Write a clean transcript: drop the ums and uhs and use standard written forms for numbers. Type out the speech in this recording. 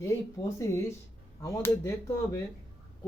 এই 25 আমাদের দেখতে হবে।